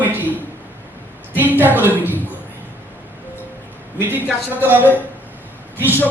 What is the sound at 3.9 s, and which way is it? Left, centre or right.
Speech, right.